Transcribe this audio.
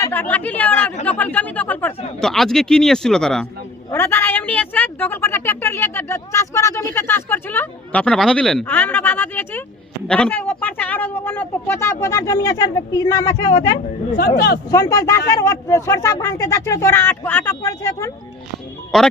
লাঠি নিয়ে ওরা দখল, জমি দখল করছে। তো আজকে কি নিয়ে এসেছিল তারা? ওরা তারা এমনি এসে দখল করতে, ট্রাক্টর নিয়ে চাষ করা জমিতে চাষ করছিল। তো আপনারা বাধা দিলেন? আমরা বাধা দিয়েছি। ও পাশে আরো অন্য পোতার জমি আছে, কি নাম আছে ওদের, সন্তোষ দাসের, ওর সরষা ভাঙতে যাচ্ছিল, তো ওরা আটক করেছে এখন। ওরা।